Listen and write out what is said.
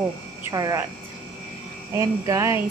Charot. Ayan guys.